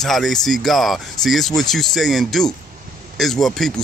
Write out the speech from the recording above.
How they see God. See, it's what you say and do is what people